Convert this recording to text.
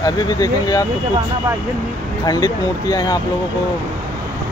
अभी भी देखेंगे आप तो कुछ खंडित मूर्तियां हैं आप लोगों को।